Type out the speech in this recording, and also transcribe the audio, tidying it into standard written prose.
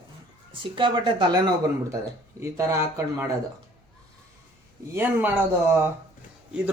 ಸಿಕ್ಕಾಪಟ್ಟೆ ತಲೆನೋವು ಬಂದ್ಬಿಡ್ತದೆ ಈ ಥರ ಹಾಕೊಂಡು ಮಾಡೋದು. ಏನು ಮಾಡೋದು? ಇದ್ರ.